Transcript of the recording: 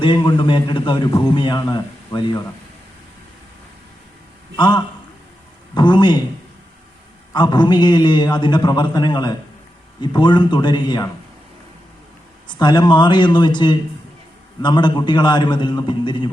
ഹൃദയം കൊണ്ടും ഏറ്റെടുത്ത ഒരു ഭൂമിയാണ് വലിയോറ. ആ ഭൂമികയിലെ അതിന്റെ പ്രവർത്തനങ്ങൾ ഇപ്പോഴും തുടരുകയാണ്. സ്ഥലം മാറി എന്ന് വെച്ച് നമ്മുടെ കുട്ടികളാരും അതിൽ നിന്ന് പിന്തിരിഞ്ഞു.